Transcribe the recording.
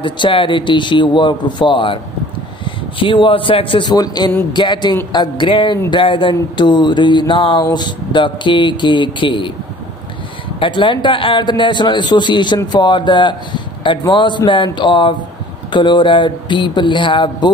The charity she worked for. She was successful in getting a Grand Dragon to renounce the KKK. Atlanta and the National Association for the Advancement of Colored People have